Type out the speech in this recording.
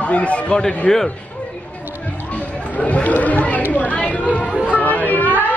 Being escorted here. Hi.